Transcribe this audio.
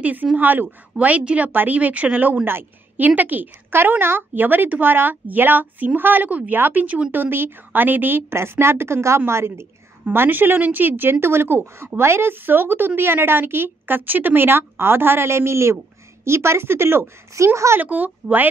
సింహాలు వైద్యుల పర్యవేక్షణలో ఉన్నాయి. ఇంతకీ కరోనా ఎవరి ద్వారా ఎలా సింహాలకు వ్యాపించి ఉంటుంది అనేది ప్రశ్నార్థకంగా మారింది. మనుషుల నుంచి జంతువులకు వైరస్ సోకుతుంది అనడానికి ఖచ్చితమైన ఆధారాలేమీ లేవు. ఈ పరిస్థితుల్లో సింహాలకు వైరస్